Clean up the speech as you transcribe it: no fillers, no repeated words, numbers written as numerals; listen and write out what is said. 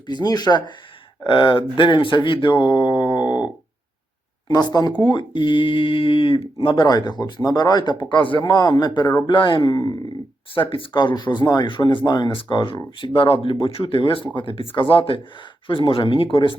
Пізніше. Дивимося відео на станку і набирайте, хлопці, набирайте, поки зима, ми переробляємо, все підскажу, що знаю, що не знаю, не скажу. Всегда рад любо чути, вислухати, підсказати, щось може мені корисно.